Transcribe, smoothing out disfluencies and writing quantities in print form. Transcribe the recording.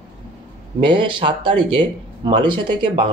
মে 7 তারিখে মালয়েশিয়া থেকে।